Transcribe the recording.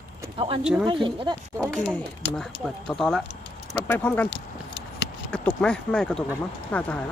เอาอันที่ไม่ค่อยเห็นก็ได้ โอเค มาเปิดต่อๆละไปพร้อมกัน กระตุกไหมไม่กระตุกหรอกมั้งน่าจะหายแล้ว